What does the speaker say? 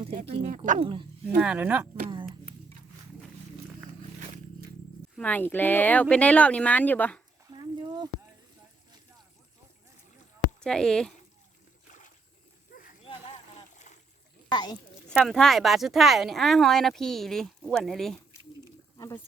ถือกินกุ้งเลย มาแล้วเนาะ มา มาอีกแล้ว เป็นได้รอบนี้มันอยู่บ่ มันอยู่ จ้าเอ ซ้ำท้ายบาทสุดท้ายวันนี้อ้าหอยนะพี่ดิอ้วนเลยดิ เอาไป